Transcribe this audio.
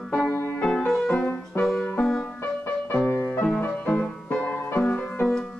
(no speech)